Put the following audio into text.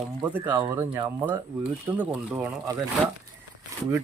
9 cover നമ്മൾ വീട്ടിൽ നിന്ന് കൊണ്ടുപോകണം. അതല്ല.